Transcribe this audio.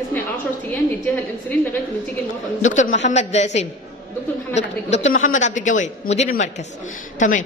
أثناء 10 أيام نديها الانسولين لغاية ما تيجي الموافقة. دكتور محمد سامي. دكتور محمد عبد الجواد. دكتور محمد عبد الجواد مدير المركز. تمام.